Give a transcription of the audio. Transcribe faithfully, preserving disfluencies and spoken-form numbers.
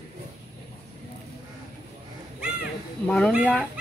মাননীয়া।